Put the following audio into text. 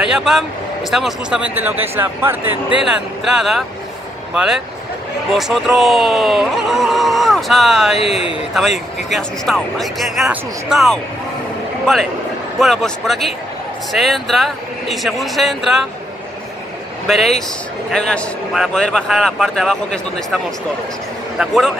Japan, estamos justamente en lo que es la parte de la entrada, ¿vale? Vosotros... ¡Ay! Estaba ahí, que asustado, ¡ay, qué asustado! Vale, bueno, pues por aquí se entra y según se entra veréis que hay unas para poder bajar a la parte de abajo, que es donde estamos todos, ¿de acuerdo?